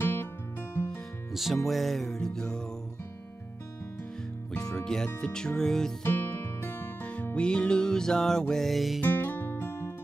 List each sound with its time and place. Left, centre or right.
0.0 s music: left
1.3 s music: centre
4.5 s music: centre
6.0 s music: left
7.0 s music: left; by 9.0 s centre
9.0 s music: left